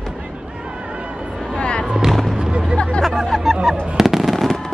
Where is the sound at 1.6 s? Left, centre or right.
Left.